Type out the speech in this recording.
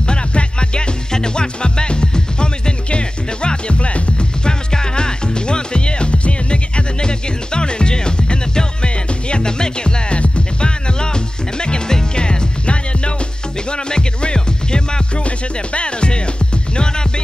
But I packed my gat, had to watch my back. Homies didn't care, they robbed your flat. Crime sky high, you want to yell. Seeing nigga after nigga getting thrown in jail. And the dope man, he had to make it last. They find the law and make it thick cash. Now you know, we gonna make it real. Hear my crew and said they're bad as hell. Know I be.